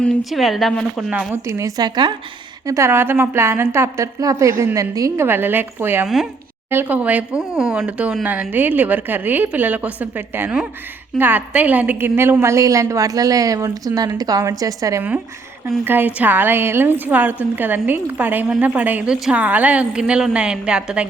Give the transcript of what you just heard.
నుంచి వెళ్దాం అనుకున్నాము తినేసాక. తర్వాత మా ప్లాన్ అంతా అప్టర్ ఫ్లాప్ అయిపోయిందండి, ఇంకా వెళ్ళలేకపోయాము. పిల్లలకు ఒకవైపు వండుతూ ఉన్నానండి, లివర్ కర్రీ పిల్లల కోసం పెట్టాను. ఇంకా అత్త ఇలాంటి గిన్నెలు మళ్ళీ ఇలాంటి వాటిలలో వండుతున్నారంటే కామెంట్ చేస్తారేమో. ఇంకా చాలా ఏళ్ళ నుంచి వాడుతుంది కదండి, ఇంక పడేయమన్నా పడేయదు. చాలా గిన్నెలు ఉన్నాయండి అత్త దగ్గర.